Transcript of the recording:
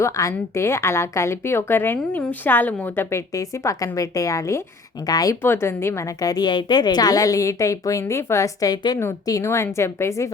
అంతే, అలా కలిపి ఒక 2 నిమిషాలు మూత పెట్టేసి పక్కన పెట్టేయాలి. ఇంకా అయిపోతుంది మన కర్రీ అయితే రెడీ. చాలా లేట్ అయిపోయింది. ఫస్ట్ అయితే నువ్వు తిను అని చెప్పేసి.